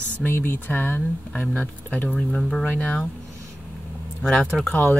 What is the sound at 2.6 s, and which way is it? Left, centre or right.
Speech, centre.